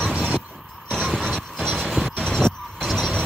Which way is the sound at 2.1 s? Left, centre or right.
Centre.